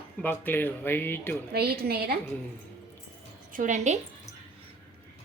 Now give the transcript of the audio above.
బాగా clean white ఉన్నాయి. White ఉన్నాయి కదా. చూడండి.